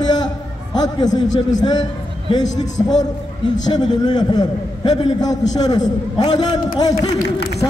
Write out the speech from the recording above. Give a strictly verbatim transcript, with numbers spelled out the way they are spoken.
Akyazı ilçemizde Gençlik Spor İlçe Müdürlüğü yapıyor. Hep birlikte alkışlıyoruz. Adem Altın.